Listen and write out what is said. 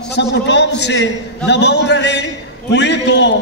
Saputom si, na bo gari, pui to.